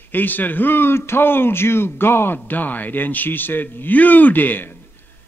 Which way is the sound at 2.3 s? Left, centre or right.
Left.